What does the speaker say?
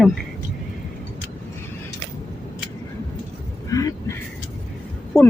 พุ่น